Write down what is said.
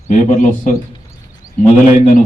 పేపర్లు వస్తుంది, మొదలైందని.